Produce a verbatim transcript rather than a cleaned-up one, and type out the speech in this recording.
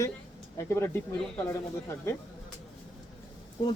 একেবারে deep maroon কালারের মধ্যে থাকবে। কোনো।